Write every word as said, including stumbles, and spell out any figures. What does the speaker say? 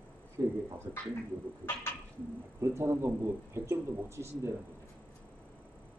세 개, 다섯 개 이렇게 치시는. 그렇다는 건 뭐 백 점도 못 치신다는 거죠.